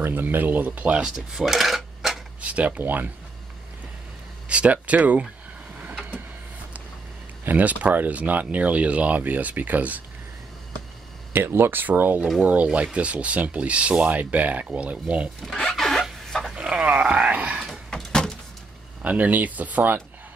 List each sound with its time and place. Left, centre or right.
0.0 s speech: right
1.4 s a sound: centre
2.4 s speech: right
2.8 s speech: right
4.5 s speech: right
7.4 s speech: right
11.3 s speech: right
12.4 s speech: right
15.4 s a sound: centre
16.5 s dog: centre
17.6 s door: centre
19.0 s speech: right